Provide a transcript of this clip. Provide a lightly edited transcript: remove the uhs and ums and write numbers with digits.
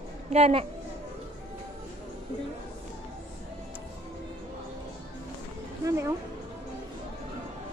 Gani. Nami oh.